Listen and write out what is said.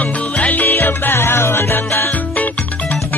Mungu aliumba waganga.